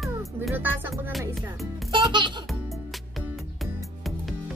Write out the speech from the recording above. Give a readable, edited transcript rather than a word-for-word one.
Binutasan ko na na isa.